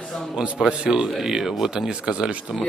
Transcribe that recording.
Он спросил, и вот они сказали, что мы